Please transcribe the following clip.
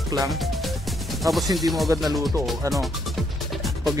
Lang. Tapos hindi mo agad naluto, ano, pag